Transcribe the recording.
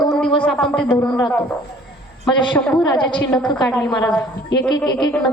2 दिवस आपण ते धरून राहतो. माझ्या शंभू राजाची नख काढली महाराज, एक एक एक एक नख.